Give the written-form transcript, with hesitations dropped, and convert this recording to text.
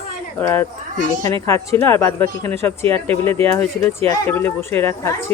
ওরা এখানে খাচ্ছিলো, আর বাদবাকি এখানে সব চেয়ার টেবিলে দেওয়া হয়েছিল, চেয়ার টেবিলে বসে এরা খাচ্ছিল।